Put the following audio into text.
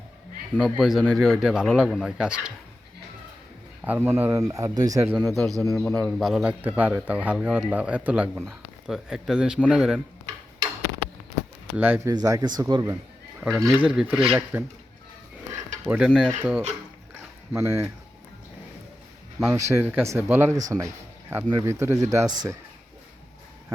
90 জনেরই ওইটা ভালো লাগবে না ওই কাজটা। আর মনে করেন আর 2-4 জনের 10 জনের মনে করেন ভালো লাগতে পারে, তাও হালকা পাতলা, এত লাগবে না। তো একটা জিনিস মনে করেন, লাইফে যা কিছু করবেন ওটা নিজের ভিতরে রাখবেন, ওইটা নিয়ে এত মানে মানুষের কাছে বলার কিছু নাই। আপনার ভিতরে যেটা আছে।